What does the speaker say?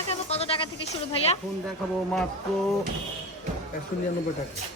দেখাবো কত টাকা থেকে শুরু ভাইয়া? এখন দেখাবো মাত্র 199 টাকা।